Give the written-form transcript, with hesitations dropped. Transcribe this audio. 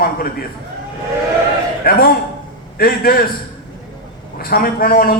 করে দিয়েছে। এবং এই দেশ স্বামী প্রণবানন্দ।